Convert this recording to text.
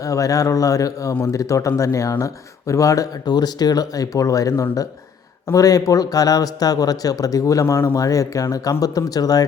വരാറുള്ള ഒരു മുന്തിരിത്തോട്ടം തന്നെയാണ്. ഒരുപാട് ടൂറിസ്റ്റുകൾ ഇപ്പോൾ വരുന്നുണ്ട്. നമുക്കറിയാം, ഇപ്പോൾ കാലാവസ്ഥ കുറച്ച് പ്രതികൂലമാണ്, മഴയൊക്കെയാണ്. കമ്പത്തും ചെറുതായിട്ട്.